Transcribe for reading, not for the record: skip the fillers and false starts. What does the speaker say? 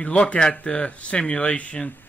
We look at the simulation.